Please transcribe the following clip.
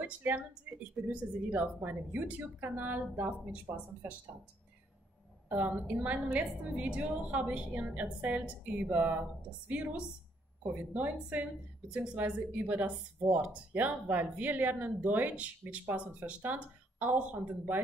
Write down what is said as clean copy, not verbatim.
Deutschlernende, ich begrüße Sie wieder auf meinem YouTube-Kanal DaF mit Spaß und Verstand. In meinem letzten Video habe ich Ihnen erzählt über das Virus Covid-19 beziehungsweise über das Wort, ja, weil wir lernen Deutsch mit Spaß und Verstand auch an den Beispielen.